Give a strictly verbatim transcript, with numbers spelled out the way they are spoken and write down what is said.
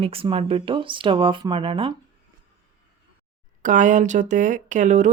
Mix ಮಾಡಿಬಿಟ್ಟು stove off ಮಾಡೋಣ. ಕಾಯಲ್ಲಿ ಜೊತೆ ಕೆಲವರು.